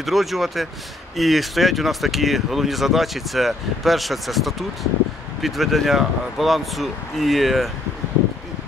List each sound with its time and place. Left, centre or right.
0.0 s speech: centre